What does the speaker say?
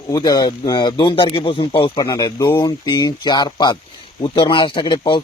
उद्या 2 तारखेपासून पाऊस पडणार आहे. 2, 3, 4, 5 उत्तर महाराष्ट्राकडे पाऊस.